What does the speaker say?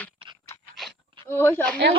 ওই।